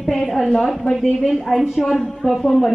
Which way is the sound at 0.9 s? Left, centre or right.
Centre.